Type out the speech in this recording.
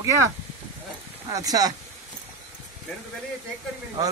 गया? अच्छा। मैंने तो पहले ये चेक करी।